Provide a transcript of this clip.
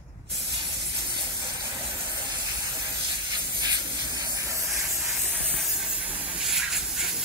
(no speech)